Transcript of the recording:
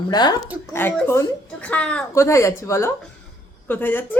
আমরা এখন কোথায় যাচ্ছি বলো? কোথায় যাচ্ছি?